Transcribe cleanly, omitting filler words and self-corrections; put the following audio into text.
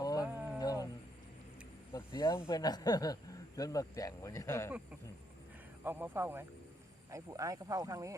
โอ้ย บักเสียงเป็น สวนบักแตงวะเนี่ย ออกมาเฝ้าไง ไอ้ผู้อ้ายก็เฝ้าข้างนี้